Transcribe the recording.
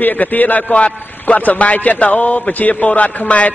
ពាក្យកទានឲ្យគាត់ គាត់សប្បាយចិត្តទៅ អូ ប្រជាពលរដ្ឋខ្មែរ។